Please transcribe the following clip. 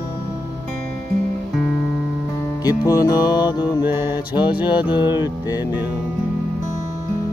깊은 어둠에 젖어들 때면.